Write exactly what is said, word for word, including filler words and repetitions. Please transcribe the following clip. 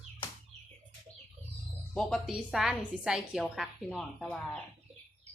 ปกติซานี่สิใส่เขียวคักพี่น้องแต่ว่า